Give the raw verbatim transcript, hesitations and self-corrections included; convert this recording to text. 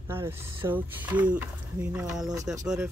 That is so cute. You know I love that butterfly.